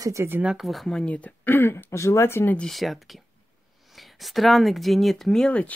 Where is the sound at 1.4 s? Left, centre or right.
Left.